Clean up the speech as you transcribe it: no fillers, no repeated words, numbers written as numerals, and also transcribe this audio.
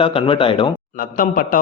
Convert ஆயிடும். நத்தம் பட்டா.